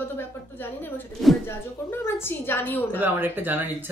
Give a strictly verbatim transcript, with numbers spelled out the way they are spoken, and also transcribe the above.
ব্যাপার তো জানি না এবং সেটা নিয়ে আমরা জাজও করবো না, আমরা জানিও না। তবে আমার একটা জানার ইচ্ছা।